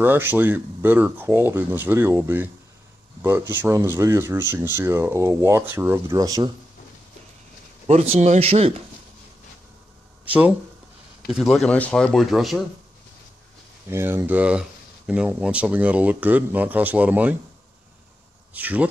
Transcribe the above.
They're actually better quality than this video will be, but just run this video through so you can see a little walkthrough of the dresser. But it's in nice shape. So, if you'd like a nice highboy dresser and you know, want something that'll look good, not cost a lot of money, it's your look.